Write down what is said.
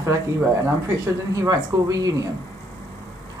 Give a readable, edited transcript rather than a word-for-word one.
I feel like he wrote, and I'm pretty sure, didn't he write School Reunion?